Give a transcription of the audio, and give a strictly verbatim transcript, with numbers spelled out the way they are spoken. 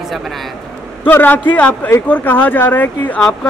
बनाया था। तो राखी, आप एक और कहा जा रहा है कि आपका।